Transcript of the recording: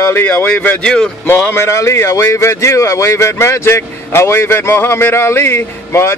Ali, I wave at you. Muhammad Ali, I wave at you. I wave at Magic. I wave at Muhammad Ali.